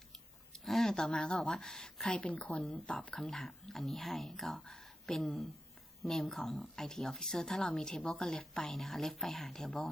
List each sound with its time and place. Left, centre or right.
0.1 s speech: centre; by 3.2 s left
3.2 s speech: centre